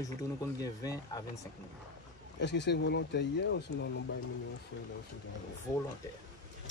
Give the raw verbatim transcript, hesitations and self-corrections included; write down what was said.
Jou tou nou konn gen ven a vennsenk moun. Èske se volontè ye ou sinon nou bay moun yo fè lè yo fin travay? Volontè.